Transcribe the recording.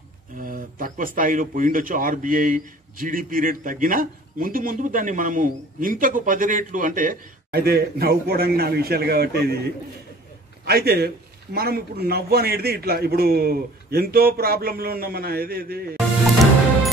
తక్కువ స్థాయిలో పోయిండొచ్చు. RBI GDP rate తగ్గినా ముందు ముందు దాన్ని మనము ఇంతకు 10 రేట్లు అంటే అయితే నవ్వుకోవడానికి 4 విషయాలు కాబట్టి ఇది. అయితే మనం ఇప్పుడు నవ్వు అనేది ఇట్లా ఇప్పుడు ఎంతో ప్రాబ్లంలో ఉన్న మన ఏది.